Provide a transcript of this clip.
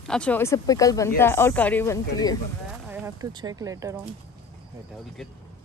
अच्छा, इससे पिकल बनता है और करी बनती है। I have to check later on. Wait, I will get.